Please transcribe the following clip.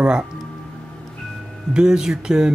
はベージュ系。